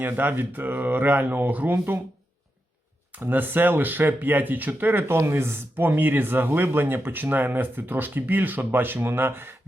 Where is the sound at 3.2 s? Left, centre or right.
Right.